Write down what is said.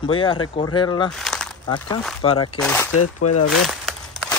Voy a recorrerla acá para que usted pueda ver.